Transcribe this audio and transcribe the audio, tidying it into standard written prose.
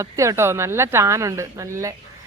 സത്യം കേട്ടോ, നല്ല ടാനുണ്ട്, നല്ല.